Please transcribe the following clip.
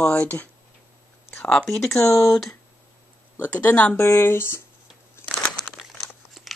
Copy the code. Look at the numbers.